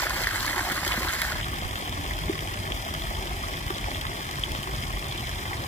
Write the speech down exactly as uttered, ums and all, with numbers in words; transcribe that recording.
(no speech)